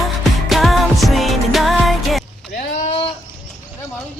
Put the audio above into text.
감추인 네 날개. અરે અરે, મારું.